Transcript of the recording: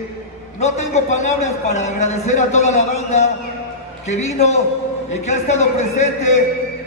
No tengo palabras para agradecer a toda la banda que vino y que ha estado presente.